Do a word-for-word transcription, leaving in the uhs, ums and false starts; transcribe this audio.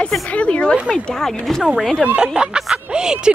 I said, Kylie, you're like my dad. You just know random things. To